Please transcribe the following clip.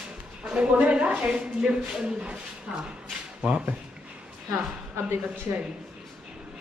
अपने कोने में जा एंड लिफ्ट। हाँ। वहाँ पे। हाँ, अब देख, अच्छी आएगी।